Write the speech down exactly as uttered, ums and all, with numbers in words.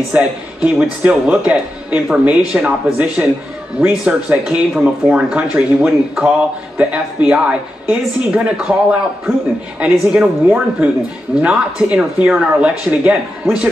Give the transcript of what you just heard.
Said he would still look at information, opposition research that came from a foreign country. He wouldn't call the F B I. Is he gonna call out Putin? And is he gonna warn Putin not to interfere in our election again? We should.